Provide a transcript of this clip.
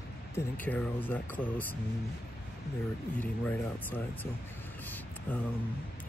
Didn't care, I was that close, and they were eating right outside. So.